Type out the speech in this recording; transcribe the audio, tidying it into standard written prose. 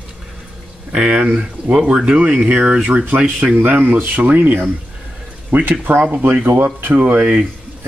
And what we're doing here is replacing them with selenium. We could probably go up to a